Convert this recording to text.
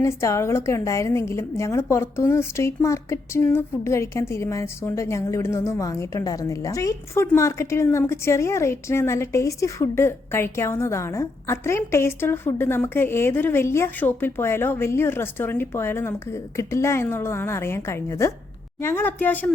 സ്റ്റാളുകളൊക്കെ ഉണ്ടായിരുന്നെങ്കിലും ഞങ്ങൾ പുറത്തുനിന്ന് സ്ട്രീറ്റ് മാർക്കറ്റിൽ നിന്ന് ഫുഡ് കഴിക്കാൻ തീരുമാനിച്ചതുകൊണ്ട് ഞങ്ങൾ ഇവിടെ നിന്നൊന്നും വാങ്ങിയിട്ടുണ്ടായിരുന്നില്ല. സ്ട്രീറ്റ് ഫുഡ് മാർക്കറ്റിൽ നിന്ന് നമുക്ക് ചെറിയ റേറ്റിന് നല്ല ടേസ്റ്റി ഫുഡ് കഴിക്കാവുന്നതാണ്. അത്രയും ടേസ്റ്റുള്ള ഫുഡ് നമുക്ക് ഏതൊരു വലിയ ഷോപ്പിൽ പോയാലോ വലിയൊരു റെസ്റ്റോറൻറ്റിൽ പോയാലോ നമുക്ക് കിട്ടില്ല എന്നുള്ളതാണ് അറിയാൻ കഴിഞ്ഞത്. ഞങ്ങൾ അത്യാവശ്യം.